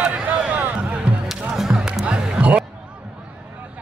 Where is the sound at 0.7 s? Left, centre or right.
Right.